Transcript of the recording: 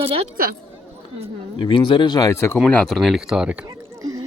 Зарядка? Він заряджається, акумуляторний ліхтарик.